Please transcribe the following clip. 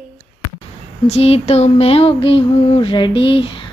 जी तो मैं हो गई हूँ रेडी।